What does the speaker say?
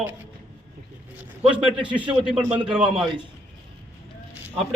Post metric શિષ્યવૃત્તિ પણ બંધ કરવામાં આવી છે. આપણે.